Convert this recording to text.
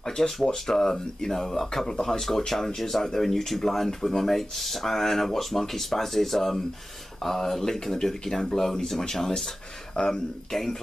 I just watched, you know, a couple of the high score challenges out there in YouTube land with my mates, and I watched Monkey Spazz's link in the doobie down below, and he's in my channel list, gameplay.